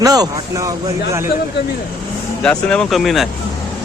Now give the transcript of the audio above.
9. 8-9 जास्त नाही पण कमी नाही.